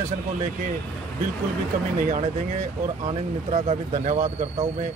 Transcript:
को लेके बिल्कुल भी कमी नहीं आने देंगे और आनंद मित्रा का भी धन्यवाद करता हूँ मैं।